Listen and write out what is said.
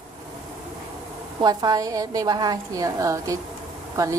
Wi-Fi ESP32 thì ở cái quản lý.